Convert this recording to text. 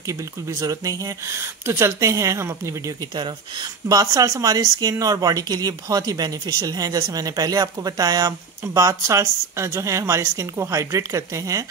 की बिल्कुल भी ज़रूरत नहीं है। तो चलते हैं हम अपनी वीडियो की तरफ। बाथ साल्ट्स हमारी स्किन और बॉडी के लिए बहुत ही बेनिफिशियल हैं। जैसे मैंने पहले आपको बताया, बाथ साल्ट्स जो हैं हमारी स्किन को हाइड्रेट करते हैं।